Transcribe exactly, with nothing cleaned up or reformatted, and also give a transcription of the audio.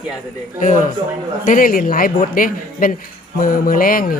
เออ ได้ได้เรียนหลายบทเด้เป็นมือมือแรงนี่